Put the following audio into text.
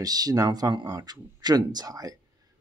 西南方啊，主正财。